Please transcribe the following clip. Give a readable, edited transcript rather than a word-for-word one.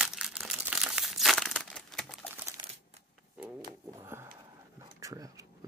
Oh, knocked her out.